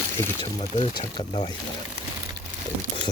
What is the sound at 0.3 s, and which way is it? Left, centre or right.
Speech, left.